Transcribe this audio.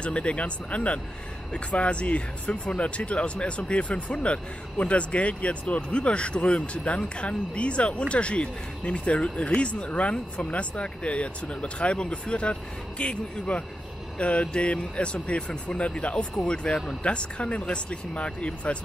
Also mit den ganzen anderen quasi 500 Titel aus dem S&P 500 und das Geld jetzt dort rüberströmt, dann kann dieser Unterschied, nämlich der Riesenrun vom Nasdaq, der ja zu einer Übertreibung geführt hat, gegenüber dem S&P 500 wieder aufgeholt werden, und das kann den restlichen Markt ebenfalls